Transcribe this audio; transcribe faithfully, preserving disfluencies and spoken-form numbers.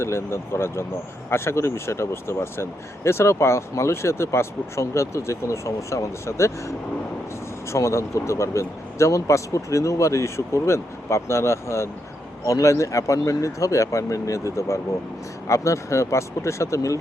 লেনদেন করার জন্য। আশা করি বিষয়টা বুঝতে পারছেন। এছাড়াও মালয়েশিয়াতে পাসপোর্ট সংক্রান্ত যে কোনো সমস্যা আমাদের সাথে সমাধান করতে পারবেন। যেমন পাসপোর্ট রিনিউ বা রিইস্যু করবেন, বা আপনারা অনলাইনে অ্যাপয়েন্টমেন্ট নিতে হবে, অ্যাপয়েন্টমেন্ট নিয়ে দিতে পারবো। আপনার পাসপোর্টের সাথে মিল।